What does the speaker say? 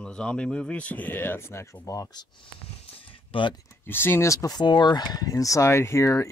The zombie movies? Yeah, it's an actual box. But you've seen this before. Inside here